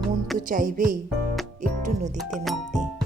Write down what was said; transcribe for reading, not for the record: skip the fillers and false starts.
মন তো চাইবেই একটু নদীতে নামতে।